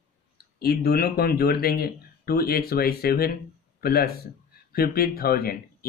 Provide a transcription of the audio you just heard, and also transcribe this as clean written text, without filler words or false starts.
ये दोनों को हम जोड़ देंगे, 2x by 7 plus 15,000।